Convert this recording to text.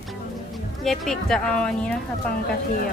ยายปิกจะเอาอันนี้นะคะ ปังกระเทียม